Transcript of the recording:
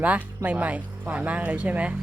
ปะใหม่ๆ หวานมากเลยใช่ไหม?